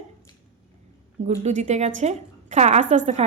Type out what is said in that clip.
গুড্ডু জিতে গেছে। খা, আস্তে আস্তে খা।